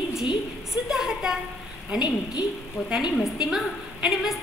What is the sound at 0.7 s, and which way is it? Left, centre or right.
Speech, centre.